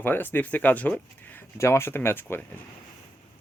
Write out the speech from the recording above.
স্লিভসে কাজ হবে, জামার সাথে ম্যাচ করে।